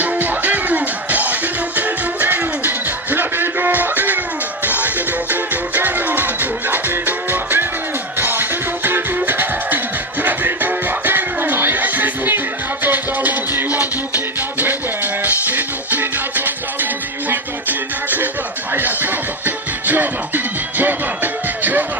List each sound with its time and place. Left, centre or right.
0.0 s music: right